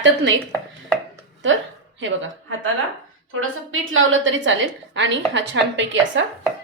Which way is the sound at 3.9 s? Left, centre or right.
Right.